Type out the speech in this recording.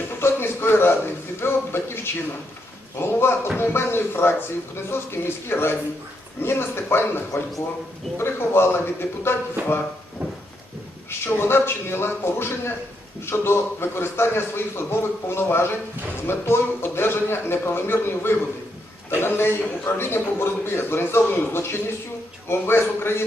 Депутат міської ради від ВО «Батьківщина», голова одноіменної фракції в Кузнецовській міській раді Ніна Степанівна Хвалько приховала від депутатів факт, що вона вчинила порушення щодо використання своїх службових повноважень з метою одержання неправомірної вигоди, та на неї управління по боротьбі з організованою злочинністю УМВС України.